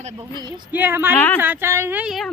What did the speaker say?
ये हमारे चाचा हैं, ये।